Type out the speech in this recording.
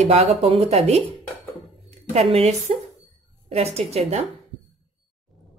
బాగా పొంగుతుంది. 10 minutes rest ఇచ్చేద్దాం.